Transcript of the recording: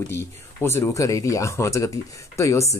敌，或是卢克雷蒂亚，这个队友死。